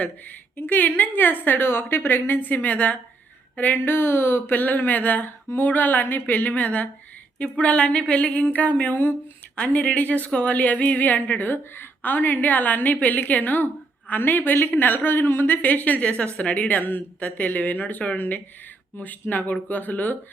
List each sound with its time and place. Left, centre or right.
0.0 s a woman's voice: left